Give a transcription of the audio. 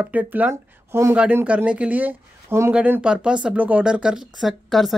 Plant home garden करने के लिए, home garden purpose सब लोग ऑर्डर कर सकते।